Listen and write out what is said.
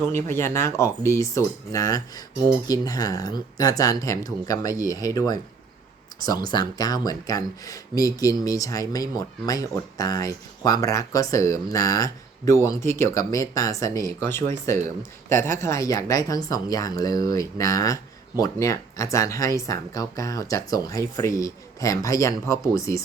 ช่วงนี้พญานาคออกดีสุดนะ งูกินหาง อาจารย์แถมถุงกำมะหยี่ให้ด้วย 239 เหมือนกัน มีกินมีใช้ไม่หมดไม่อดตาย ความรักก็เสริมนะ ดวงที่เกี่ยวกับเมตตาเสน่ห์ก็ช่วยเสริม แต่ถ้าใครอยากได้ทั้งสองอย่างเลยนะ หมดเนี่ยอาจารย์ให้ 399 จัดส่งให้ฟรี แถมพยัญพ่อปู่ศรี